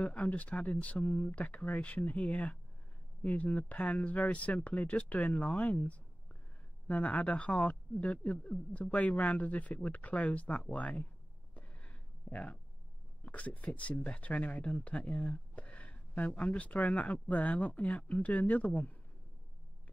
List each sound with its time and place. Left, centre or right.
0.0 s speech: left
11.5 s a sound: left
13.2 s speech: left